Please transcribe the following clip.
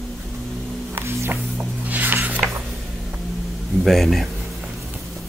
Bene.